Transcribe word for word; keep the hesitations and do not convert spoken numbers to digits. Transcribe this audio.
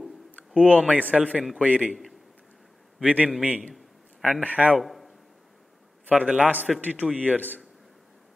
Who am I self-inquiry within me and have for the last fifty-two years.